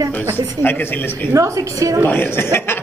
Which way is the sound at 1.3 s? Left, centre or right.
Right.